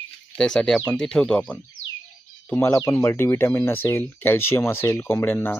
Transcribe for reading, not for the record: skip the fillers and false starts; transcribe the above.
त्यासाठी आपण ते ठेवतो आपण. तुम्हाला पण मल्टीव्हिटॅमिन असेल, कॅल्शियम असेल कोंबड्यांना.